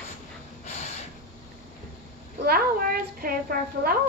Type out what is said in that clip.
Flowers, paper flowers.